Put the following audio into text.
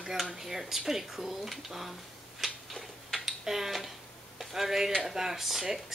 Go in here. It's pretty cool. And I rate it about a 6.